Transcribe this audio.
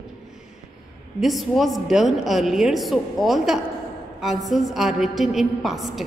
This was done earlier, so all the answers are written in past.